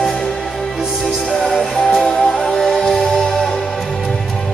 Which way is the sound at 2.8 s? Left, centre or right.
Centre.